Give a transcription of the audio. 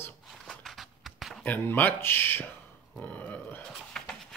And much.